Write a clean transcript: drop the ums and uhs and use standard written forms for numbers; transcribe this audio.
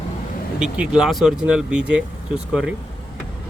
Dicky glass original, బీజే చూసుకోర్రి.